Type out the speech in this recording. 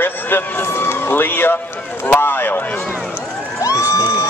Kristen Leah Lyle.